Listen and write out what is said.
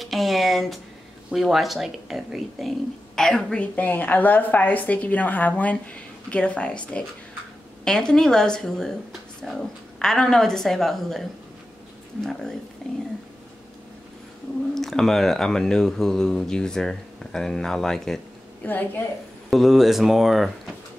And we watch like everything. Everything. I love Fire Stick. If you don't have one, get a Fire Stick. Anthony loves Hulu, so I don't know what to say about Hulu. I'm not really a fan. Hulu. I'm a new Hulu user, and I like it. You like it? Hulu is more.